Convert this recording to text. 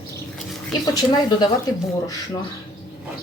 І починаю додавати борошно.